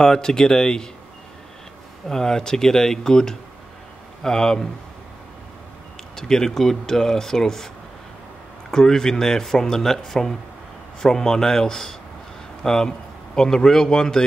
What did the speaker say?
Hard to get a good sort of groove in there from my nails. On the real one,